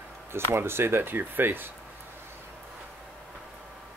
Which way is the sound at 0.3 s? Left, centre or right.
Right.